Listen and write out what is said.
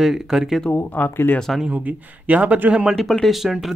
करके, तो आपके लिए आसानी होगी। यहाँ पर जो है multiple test centre.